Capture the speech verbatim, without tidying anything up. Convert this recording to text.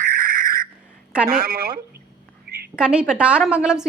கண்ணு. தாரமங்கலம். கண்ணு, இப்போ தாரமங்கலம்.